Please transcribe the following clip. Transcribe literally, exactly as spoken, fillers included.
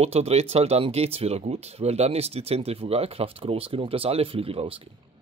Motordrehzahl, dann geht's wieder gut, weil dann ist die Zentrifugalkraft groß genug, dass alle Flügel rausgehen.